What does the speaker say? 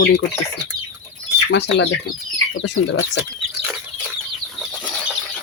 Boarding করতেছি। মাশাআল্লাহ, দেখেন কত সুন্দর বাচ্চা।